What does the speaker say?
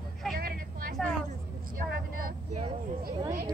Y'all got enough glasses? Y'all have enough?